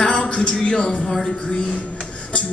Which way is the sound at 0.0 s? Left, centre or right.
Centre.